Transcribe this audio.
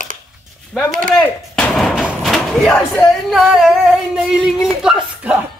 Memory! Ia se na iligili koska.